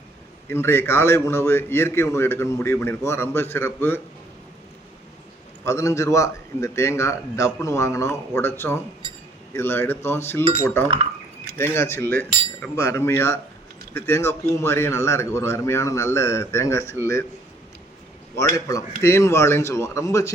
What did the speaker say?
இன்றைய காலை உணவு இயற்கை உணவு எடுக்கணும்னு முடிவு பண்ணியிருக்கோம். ரொம்ப சிறப்பு. 15 ரூபா இந்த தேங்காய் டப்புன்னு வாங்கினோம், உடைச்சோம், இதில் எடுத்தோம், சில்லு போட்டோம். தேங்காய் சில்லு ரொம்ப அருமையாக, இந்த தேங்காய் பூ மாதிரியே நல்லா இருக்குது. ஒரு அருமையான நல்ல தேங்காய் சில்லு. வாழைப்பழம், தேன் வாழைன்னு சொல்லுவோம். ரொம்ப.